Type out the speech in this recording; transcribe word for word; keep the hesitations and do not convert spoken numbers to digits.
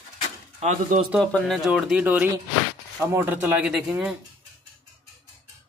हाँ तो दोस्तों अपन ने जोड़ दी डोरी, अब मोटर चला के देखेंगे।